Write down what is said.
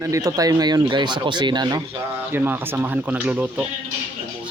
Nandito tayo ngayon guys sa kusina, no? Yung mga kasamahan ko nagluluto.